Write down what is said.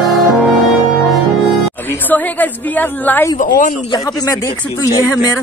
So hey guys, we are live on, यहाँ पे मैं देख सकता हूँ ये है मेरा।